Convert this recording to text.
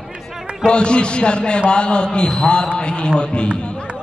कोशिश करने वालों की हार नहीं होती।